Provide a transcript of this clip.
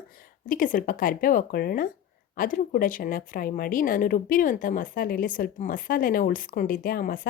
ಅದಕ್ಕೆ ಸ್ವಲ್ಪ ಕರಿಬೇವು ಹಾಕ್ಕೊಳ್ಳೋಣ. ಆದರೂ ಕೂಡ ಚೆನ್ನಾಗಿ ಫ್ರೈ ಮಾಡಿ. ನಾನು ರುಬ್ಬಿರುವಂಥ ಮಸಾಲೆಯಲ್ಲಿ ಸ್ವಲ್ಪ ಮಸಾಲೆನ ಉಳಿಸ್ಕೊಂಡಿದ್ದೆ. ಆ ಮಸಾಲೆ.